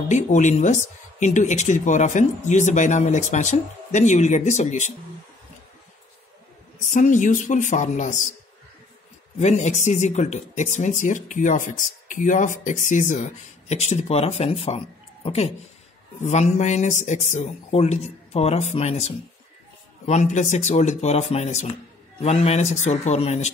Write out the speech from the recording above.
D whole inverse into x to the power of n. Use the binomial expansion, then you will get the solution. Some useful formulas. When x is equal to, x means here q of x. Q of x is x to the power of n form. Okay, 1 minus x whole to the power of minus 1, 1 plus x whole to the power of minus 1, 1 minus x whole power minus